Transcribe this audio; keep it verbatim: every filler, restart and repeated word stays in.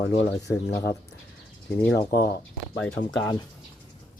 อยรั่วรอยซึมนะครับ ทีนี้เราก็ไปทำการ